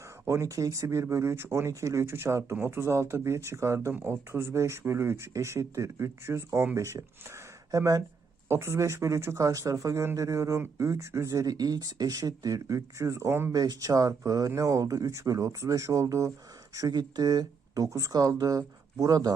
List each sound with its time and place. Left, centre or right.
0.3 s speech: right
8.4 s speech: right
13.5 s speech: right
16.7 s speech: right
18.1 s speech: right